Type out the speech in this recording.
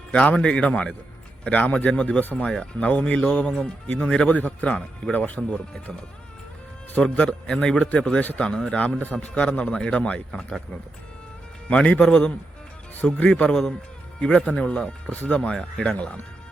രാമന്റെ ഇടമാണിത്. രാമജന്മ ദിവസമായ നവമി ലോകമെങ്ങും ഇന്ന് നിരവധി ഭക്തരാണ് ഇവിടെ വർഷം തോറും എത്തുന്നത്. സ്വർഗ്ദർ എന്ന ഇവിടുത്തെ പ്രദേശത്താണ് രാമന്റെ സംസ്കാരം നടന്ന ഇടമായി കണക്കാക്കുന്നത്. മണിപർവ്വതം സുഗ്രി പർവ്വതം ഇവിടെ തന്നെയുള്ള പ്രസിദ്ധമായ ഇടങ്ങളാണ്.